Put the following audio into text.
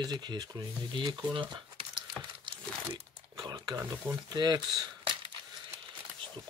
Che escono in edicola. Sto qui calcando con Tex. Sto.